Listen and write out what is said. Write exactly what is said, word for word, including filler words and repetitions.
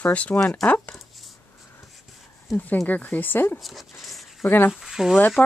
First one up and finger crease it. We're gonna flip our